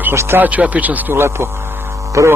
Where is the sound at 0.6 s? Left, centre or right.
Right.